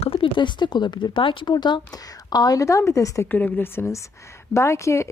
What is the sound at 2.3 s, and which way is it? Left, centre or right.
Speech, left.